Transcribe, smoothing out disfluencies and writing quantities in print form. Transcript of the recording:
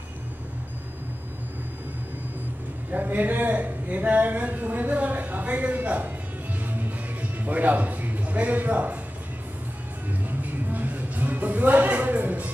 දැන් මෙහෙට එහෙට ආවේ තුනේද අපේ ගෙදරට ආවා. කොහෙට ආවද? අපේ ගෙදරට ආවා. ඔබ කිව්වා.